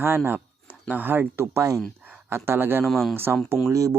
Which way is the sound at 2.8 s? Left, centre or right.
Centre.